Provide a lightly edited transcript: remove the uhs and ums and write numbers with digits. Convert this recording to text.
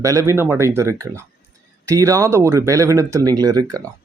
பலவீனம் அடைந்திருக்கலாம். தீராத ஒரு பலவீனத்தில் நீங்கள் இருக்கலாம்.